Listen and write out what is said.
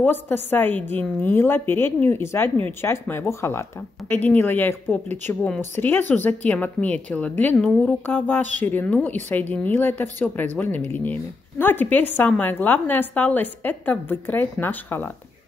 Просто соединила переднюю и заднюю часть моего халата. Соединила я их по плечевому срезу, затем отметила длину рукава, ширину и соединила это все произвольными линиями. Ну а теперь самое главное осталось — это выкроить наш халат.